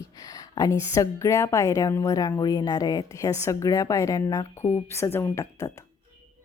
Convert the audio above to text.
आणि सगळ्या पायऱ्यांवर रांगोळी येणार आहेत. ह्या सगळ्या पायऱ्यांना खूप सजवून टाकतात.